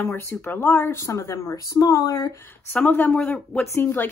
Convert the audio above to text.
Some were super large, some of them were smaller, some of them were what seemed like